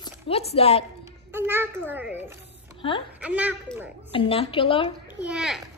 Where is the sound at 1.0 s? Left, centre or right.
Centre.